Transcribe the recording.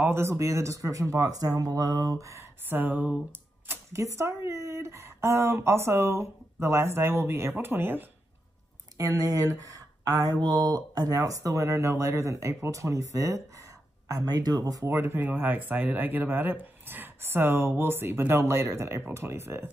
All this will be in the description box down below. So get started. Also, the last day will be April 20th. And then I will announce the winner no later than April 25th. I may do it before, depending on how excited I get about it. So we'll see, but no later than April 25th.